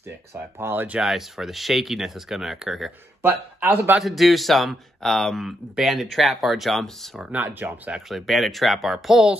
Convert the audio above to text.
So I apologize for the shakiness that's going to occur here. But I was about to do some banded trap bar jumps, or not jumps actually, banded trap bar pulls.